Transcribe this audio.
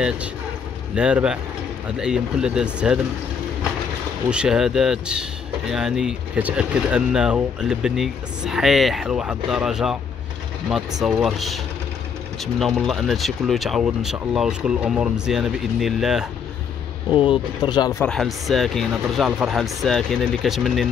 الأربع هاد الأيام كلها دازت هدم، وشهادات يعني كتاكد انه البني صحيح لواحد الدرجة ما تصورش. نتمناو من الله ان هادشي كله يتعوض ان شاء الله، وتكون الأمور مزيانه بإذن الله، وترجع الفرحة للساكنه، ترجع الفرحة للساكنه اللي كتمني.